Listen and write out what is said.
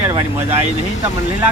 પહેરવાની મજા આવી નહીં તમને નહીં.